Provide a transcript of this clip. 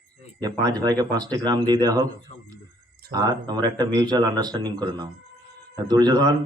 যে পাঁচ ভাইকে পাঁচটি গ্রাম দিয়ে দেওয়া হোক, আর তোমরা একটা মিউচুয়াল আন্ডারস্ট্যান্ডিং করে নাও। দুর্যোধন।